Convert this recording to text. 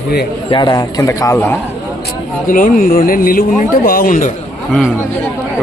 ఏడా కింద కాళ్ళ? అందులో రెండు నిలువు ఉంటే బాగుండు.